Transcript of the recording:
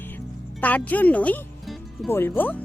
তার জন্যই বলবো।